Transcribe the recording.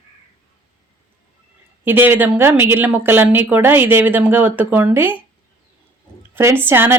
ఇదే విధంగా మిగిలిన ముక్కలన్నీ కూడా ఇదే విధంగా ఒత్తుకోండి. Friends, channel.